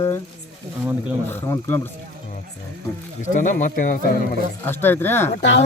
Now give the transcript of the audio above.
1 kilometre. 1 kilometre sir. ಇಷ್ಟನ ಮತ್ತೇನಾದ್ರು ಸಾಧನೆ ಮಾಡಿರಿ? ಅಷ್ಟೇ ಐತ್ರಿ.